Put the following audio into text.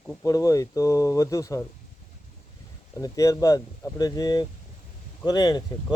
કૂપળ હોય તો વધુ સારું. અને ત્યારબાદ આપણે જે કરેણ છે.